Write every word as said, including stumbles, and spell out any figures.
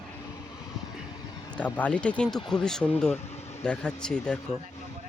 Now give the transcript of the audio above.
তা বালিটা কিন্তু খুবই সুন্দর দেখাচ্ছি, দেখো।